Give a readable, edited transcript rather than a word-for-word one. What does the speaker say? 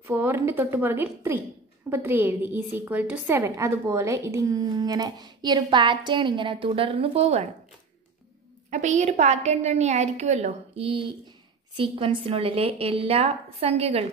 4-ന്റെ തൊട്ട് പുറകിൽ 3, അപ്പോൾ 3 എഴുതി, is equal to 7. അതുപോലെ ഇതിങ്ങനെ ഈ ഒരു പാറ്റേൺ ഇങ്ങനെ തുടർന്ന് പോവുകയാണ്. അപ്പോൾ ഈ ഒരു പാറ്റേൺ തന്നെ ആയിരിക്കുമല്ലോ ഈ സീക്വൻസിനുള്ളിലെ എല്ലാ സംഖ്യകൾക്കും.